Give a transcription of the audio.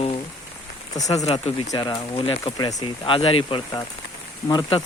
तसाच राहतो बिचारा, ओल्या कपड्यासहित आजारी पडतात, मरतात.